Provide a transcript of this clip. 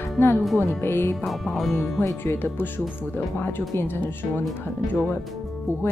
那如果你背包包你会觉得不舒服的话，就变成说你可能就会不会。